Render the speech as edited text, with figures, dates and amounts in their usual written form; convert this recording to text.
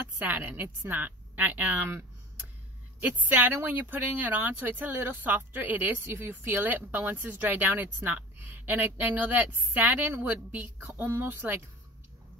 Satin. It's not. It's satin when you're putting it on, so it's a little softer. It is if you feel it, but once it's dried down, it's not. And I know that satin would be almost like